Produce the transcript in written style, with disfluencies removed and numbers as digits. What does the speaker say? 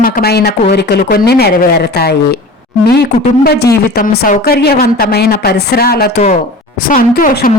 కోరికలు కొన్ని నెరవేరుతాయి. మీ కుటుంబ జీవితం సౌకర్యవంతమైన పరిసరాలతో సంతోషం.